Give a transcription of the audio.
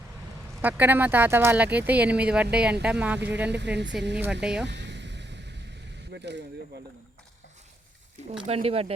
పక్కన మా తాత వాళ్ళకైతే 8 పడ్డాయి అంట. మాకు చూడండి ఫ్రెండ్స్ ఎన్ని పడ్డాయో. బండి పడ్డాయి.